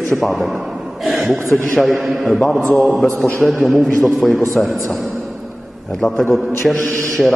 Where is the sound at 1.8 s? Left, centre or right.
Centre.